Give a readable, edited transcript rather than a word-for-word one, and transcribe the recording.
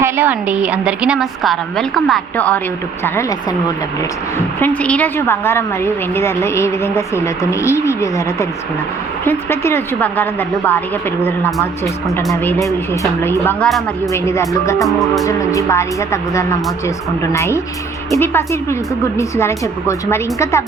Hello అండి, అందరికీ నమస్కారం. Welcome back to our YouTube channel SN Gold Updates. Friends, ఈరోజు బంగారం మరియు వెండి ధరలు ఏ విధంగా సేల్ అవుతున్నాయి, ఈ వీడియో ద్వారా తెలుసుకుందాం. ఫ్రెండ్స్, ప్రతిరోజు బంగారం ధరలు భారీగా పెరుగుదల నమోదు చేసుకుంటున్న వేళ విశేషంలో ఈ బంగారం మరియు వెండి ధరలు గత 3 రోజుల నుంచి భారీగా తగ్గుదల నమోదు చేసుకుంటున్నాయి. ఇది పసిపిల్లలకు గుడ్ న్యూస్గానే చెప్పుకోవచ్చు. మరి ఇంకా.